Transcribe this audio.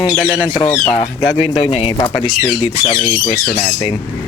Dala ng tropa, gagawin daw niya eh, papadisplay dito sa may pwesto natin.